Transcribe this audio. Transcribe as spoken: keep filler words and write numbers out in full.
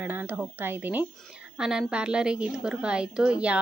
ಅಂತ ಹೋಗ್ತಾ ಇದ್ದೀನಿ. ನಾನು ಪಾರ್ಲರಿಗೆ ಇದುವರೆಗೂ ಆಯಿತು. ಯಾವ.